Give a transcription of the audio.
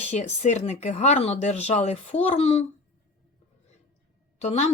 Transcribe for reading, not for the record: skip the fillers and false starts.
Ще сирники гарно держали форму, то нам